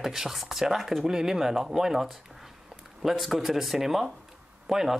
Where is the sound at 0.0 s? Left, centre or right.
Centre.